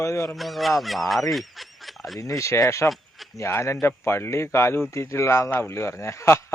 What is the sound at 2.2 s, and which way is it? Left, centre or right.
Speech, left.